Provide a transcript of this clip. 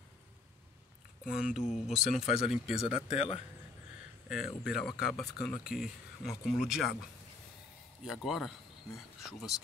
Quando você não faz a limpeza da tela, o beiral acaba ficando aqui um acúmulo de água. E agora, né, chuvas.